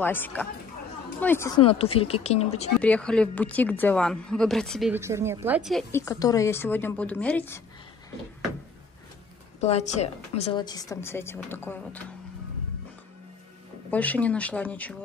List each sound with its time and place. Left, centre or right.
0.0 s a woman's voice: centre
2.8 s a woman's voice: centre
9.6 s a woman's voice: centre
13.8 s a woman's voice: centre